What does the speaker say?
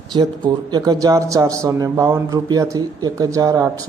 જેતપુર 1452 રૂપિયાથી 1800.